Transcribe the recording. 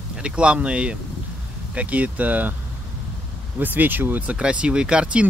Рекламные какие-то высвечиваются красивые картинки.